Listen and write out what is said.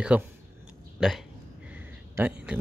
Không. Đây. Đấy.